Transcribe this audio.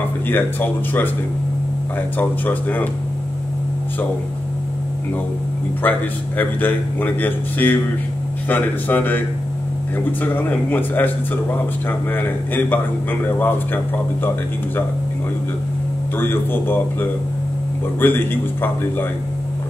He had total trust in me. I had total trust in him. So, you know, we practiced every day, went against receivers, Sunday to Sunday, and we took our in. We went to the Roberts camp, man, and anybody who remember that Roberts camp probably thought that he was out. You know, he was a 3-year football player, but really he was probably like